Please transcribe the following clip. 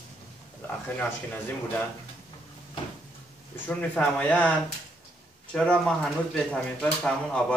اخینا اشکنازیم بودن. ایشون می‌فرمایند چرا ما هنوز بیت همیقداش فرمون آباد.